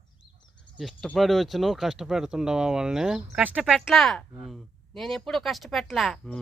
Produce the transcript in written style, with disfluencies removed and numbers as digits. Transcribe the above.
ఇష్టపడి వచ్చినావు, కష్టపెడుతుండవా వాళ్ళని? కష్టపెట్టలా, నేను ఎప్పుడు కష్టపెట్టలా.